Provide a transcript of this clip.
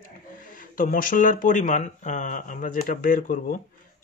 তো মশলার পরিমাণ আমরা যেটা বের করব।